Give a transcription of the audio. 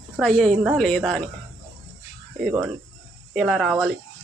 Fry అయిందా లేదా అని. ఇదిగోండి, ఇలా రావాలి.